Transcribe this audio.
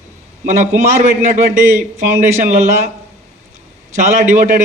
మన కుమార్ పెట్టినటువంటి ఫౌండేషన్లల్లో చాలా డివోటెడ్.